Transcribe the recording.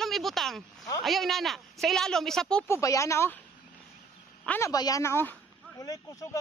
Ibutang. Ayaw inana. Sa ilalom isa pupo ba yana oh. Ana ba yana oh. Walay kusog.